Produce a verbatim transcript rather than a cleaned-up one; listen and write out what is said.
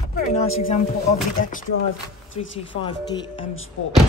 Very nice example of the xDrive three two five D M Sport.